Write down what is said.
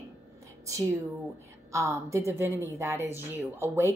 To the divinity that is you.